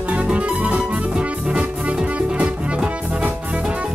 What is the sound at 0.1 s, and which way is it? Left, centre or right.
Music, right.